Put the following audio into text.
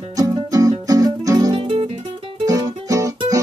(no speech)